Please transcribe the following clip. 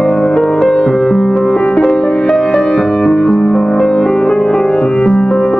(no speech)